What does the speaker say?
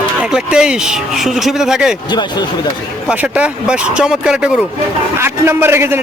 1,23,000, সুযোগ সুবিধা থাকে? জি ভাই, সুযোগ সুবিধা আছে। পাশেরটা বাস চমৎকার একটা গরু, 8 নাম্বার রেখেছেন।